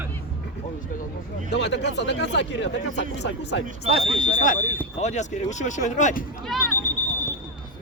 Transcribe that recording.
Давай, до конца, Кирилл, до конца, кусай, кусай. Ставь, Кирилл, ставь. Молодец, Кирилл, еще, еще, играй.